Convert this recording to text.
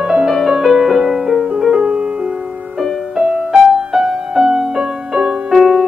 (no speech)